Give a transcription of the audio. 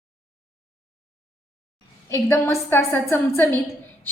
एकदम मस्त असा चमचमीत.